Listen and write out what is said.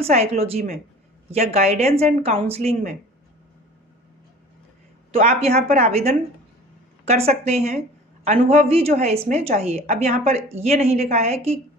Psychology में या guidance and counselling में, तो आप यहाँ पर आवेदन कर सकते हैं। अनुभव भी जो है इसमें चाहिए। अब यहाँ पर ये नहीं लिखा है कि